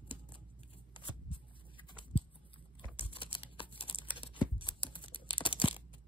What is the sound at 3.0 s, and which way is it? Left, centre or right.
Computer keyboard, centre.